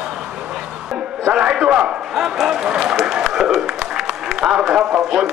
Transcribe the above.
สลายตัว เอาครับขอบคุณ